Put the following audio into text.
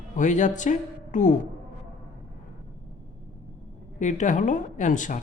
হয়ে যাচ্ছে 2। এটা হলো অ্যান্সার।